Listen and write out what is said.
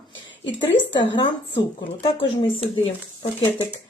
І 300 грам цукру. Також ми сюди пакетик.